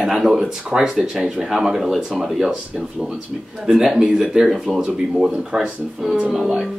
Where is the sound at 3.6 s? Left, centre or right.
Centre.